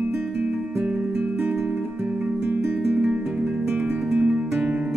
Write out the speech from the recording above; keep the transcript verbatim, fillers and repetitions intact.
(no speech)